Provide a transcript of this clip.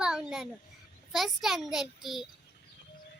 బాగున్నాను. ఫస్ట్ అందరికీ.